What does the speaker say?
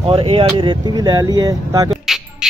اور ایہہ والی ریتی وی لے لئیے تاکہ۔